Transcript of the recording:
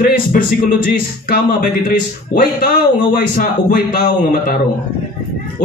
3 versikulo 10, kama 23, way tao nga way sa ug way tao nga matarong.